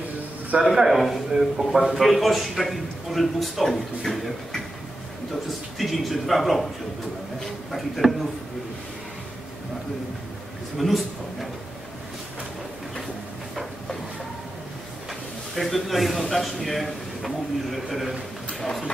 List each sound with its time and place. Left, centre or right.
0.5 s a man's voice: right
0.8 s a man's voice: centre
1.7 s a man's voice: centre
2.0 s a man's voice: centre
5.8 s a man's voice: centre
8.0 s a man's voice: centre
10.8 s a man's voice: centre
15.5 s a man's voice: centre